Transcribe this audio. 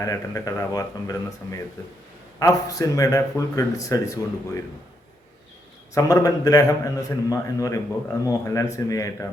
ലാലേട്ടന്റെ കഥാപാത്രം വരുന്ന സമയത്ത് ആ സിനിമയുടെ ഫുൾ ക്രെഡിറ്റ്സ് അടിച്ചുകൊണ്ട് പോയിരുന്നു. സമ്മർ ബെത്ലഹേം എന്ന സിനിമ എന്ന് പറയുമ്പോൾ അത് മോഹൻലാൽ സിനിമയായിട്ടാണ്.